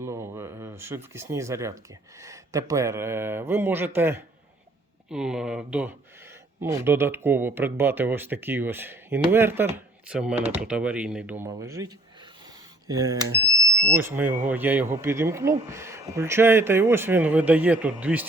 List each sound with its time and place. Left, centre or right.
0.0 s speech: centre
10.3 s speech: right
10.6 s speech: centre
12.9 s speech: centre